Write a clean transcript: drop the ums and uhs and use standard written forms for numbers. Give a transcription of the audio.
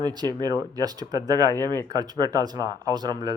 నుంచి మీరు జస్ట్ పెద్దగా ఏమీ ఖర్చు పెట్టాల్సిన అవసరం లేదు.